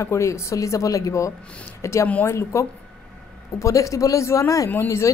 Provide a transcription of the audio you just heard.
কৰি চলি যাব লাগিব। এতিয়া মই লোকক উপদেশ দিবলৈ যোৱা নাই, মই নিজেই।